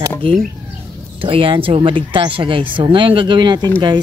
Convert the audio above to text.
Saging. So ayan, so madigta siya guys. So ngayon gagawin natin guys.